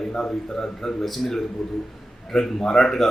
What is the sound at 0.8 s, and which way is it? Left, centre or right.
Speech, centre.